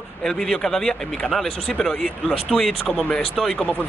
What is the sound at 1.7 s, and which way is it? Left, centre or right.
Speech, left.